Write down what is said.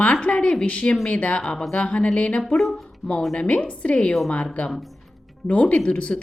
మాట్లాడే విషయం మీద అవగాహన లేనప్పుడు మౌనమే శ్రేయోమార్గం. నోటి దురుసు.